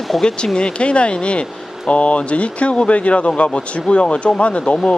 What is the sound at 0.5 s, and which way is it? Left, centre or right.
Speech, left.